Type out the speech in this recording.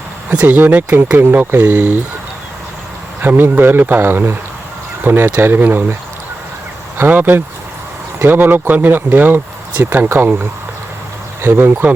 มันสิอยู่ในกึ่งๆนกไอ้ ฮัมมิงเบิร์ดหรือเปล่านะ บ่แน่ใจเลยพี่น้องนะ เอาเป็น เดี๋ยวบ่รบกวนพี่น้องเดี๋ยวสิตั้งกล้อง ให้เบิ่งความ